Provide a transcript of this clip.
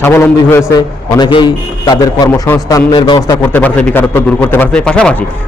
স্বাবলম্বী হয়েছে, অনেকেই তাদের কর্মসংস্থানের ব্যবস্থা করতে পারছে, বেকারত্ব দূর করতে পারছে। পাশাপাশি।